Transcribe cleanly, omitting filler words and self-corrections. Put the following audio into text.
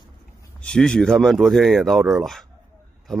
许许他们昨天也到这儿了，他们。